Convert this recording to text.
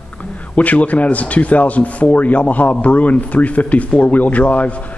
What you're looking at is a 2004 Yamaha Bruin 350 four-wheel drive.